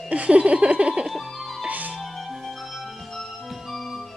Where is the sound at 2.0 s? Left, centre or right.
Centre.